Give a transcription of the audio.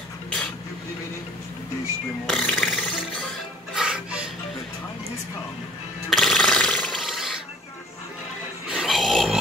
Yüklemeni.